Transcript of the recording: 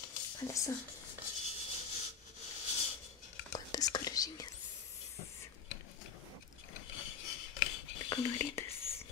Olha só. Quantas corujinhas coloridas.